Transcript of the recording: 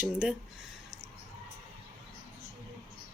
Şimdi.